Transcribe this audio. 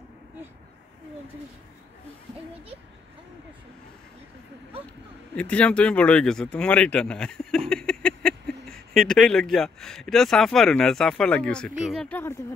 Are you ready? I'm going to show you. Ihtisham, তুমি বড় হয়ে গেছো, তোমার এটা না। এটা হইল গিয়া, এটা সাফারও না, সাফার লাগিও ছোট। প্লিজ, ওটা করতে পারো।